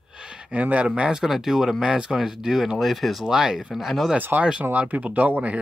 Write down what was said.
And that a man's going to do what a man's going to do and live his life. And I know that's harsh, and a lot of people don't want to hear